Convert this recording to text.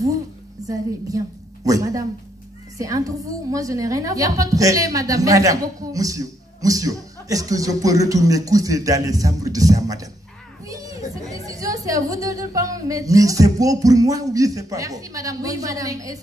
Vous allez bien. Oui. Madame, c'est entre vous, moi je n'ai rien à voir. Il n'y a pas de problème, madame. Merci beaucoup. Monsieur, monsieur, est-ce que je peux retourner coucher dans les chambres de sa madame? Oui, cette décision, c'est à vous de le prendre. Mais c'est bon pour moi ou bien c'est pas bon? Merci, madame. Bonne Oui, madame. journée.